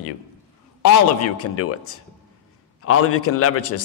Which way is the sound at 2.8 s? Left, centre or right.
Left.